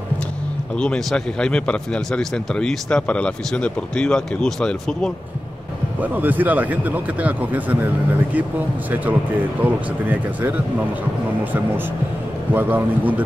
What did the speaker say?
¿Algún mensaje, Jaime, para finalizar esta entrevista para la afición deportiva que gusta del fútbol? Bueno, decir a la gente, ¿no?, que tenga confianza en el equipo. Se ha hecho todo lo que se tenía que hacer, no nos hemos guardado ningún